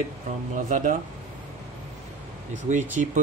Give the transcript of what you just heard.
From Lazada. It's way cheaper.